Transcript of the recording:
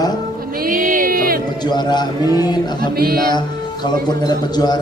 Amin. Kalau dapat juara, amin. Alhamdulillah. Kalaupun nggak dapat juara.